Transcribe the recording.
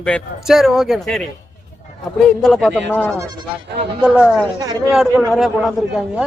சரி, ஓகே. சரி. அப்படியே இந்தல பார்த்தோம்னா இந்தல சினையாடுகள் நிறைய கொண்டாந்துருக்காங்க.